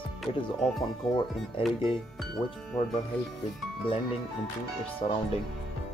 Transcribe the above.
It is often covered in algae, which further helps with blending into its surrounding.